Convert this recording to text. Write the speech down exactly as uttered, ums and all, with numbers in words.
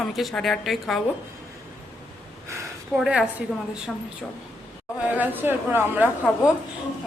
অমিকে সাড়ে আটটায় খাওয়াবো, পরে আসছি তোমাদের সামনে। চলো, হয়ে গেছে, এরপর আমরা খাবো।